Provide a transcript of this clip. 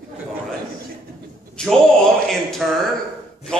All right. Joel, in turn,